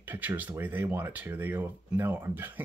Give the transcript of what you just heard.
pictures the way they want it to. They go, no, I'm doing